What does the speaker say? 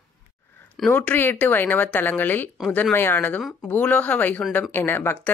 108 வைணவ தலங்களில் முதன்மையானதும் பூலோக வைகுண்டம் என பக்தர்.